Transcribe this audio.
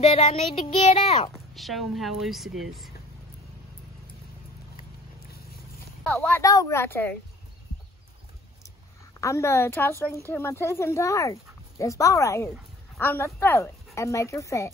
That I need to get out. Show them how loose it is. That white dog right there. I'm gonna try to string to my tooth into her. This ball right here. I'm gonna throw it and make her fetch.